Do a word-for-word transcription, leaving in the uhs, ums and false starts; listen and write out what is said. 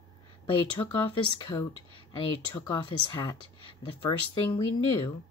But he took off his coat and he took off his hat, and the first thing we knew,